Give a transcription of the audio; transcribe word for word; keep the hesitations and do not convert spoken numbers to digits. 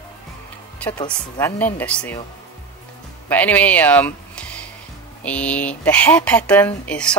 ちょっと残念ですよ。But anyway, um, the, the hair pattern is.